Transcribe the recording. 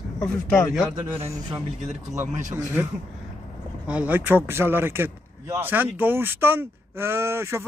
Hafif daha gel. Oyunlardan öğrendim, şu an bilgileri kullanmaya çalışıyorum. Vallahi çok güzel hareket. Ya sen doğuştan şoför.